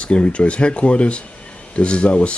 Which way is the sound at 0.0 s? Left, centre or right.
Left.